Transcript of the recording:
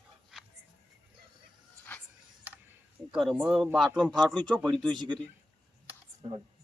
કર્મ બાટલો ને ફાટલું ચો પડી તું શી કરી.